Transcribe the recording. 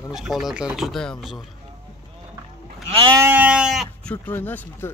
Holatlari juda ham zo'r. Tushirib turinglar, bitta.